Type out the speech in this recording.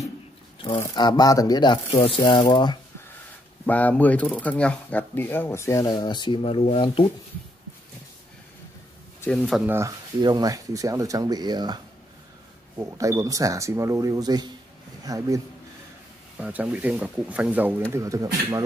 Cho 3 tầng đĩa đạp cho xe có 30 tốc độ khác nhau. Gạt đĩa của xe là Shimano Altus. Trên phần ghi đông này thì sẽ được trang bị bộ tay bấm xả Shimano Deore hai bên và trang bị thêm cả cụm phanh dầu đến từ thương hiệu Shimano.